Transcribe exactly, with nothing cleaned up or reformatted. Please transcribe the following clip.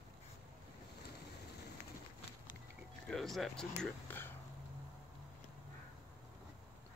Because that's a drip.